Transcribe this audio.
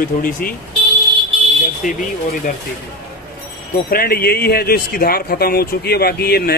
थोड़ी सी इधर से भी और इधर से भी। तो फ्रेंड यही है जो इसकी धार खत्म हो चुकी है, बाकी ये नया।